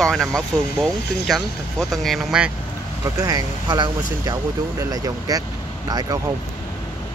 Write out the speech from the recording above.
Coi nằm ở phường 4 Tiến Chánh, thành phố Tân An, Long An. Và cửa hàng Hoa Lan của mình xin chào cô chú, đây là dòng cát Đại Cao Hùng.